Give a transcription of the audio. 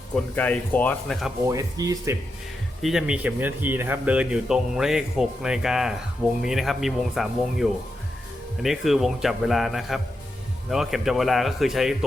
กลไกควอตซ์นะครับ OS 20 ที่จะมีเข็มวินาทีนะครับ เดินอยู่ตรงเลข6นาฬิกาวงนี้นะครับ มีวง 3 วงอยู่ อันนี้คือวงจับเวลานะครับ แล้วก็เข็มจับเวลาก็คือใช้ตัว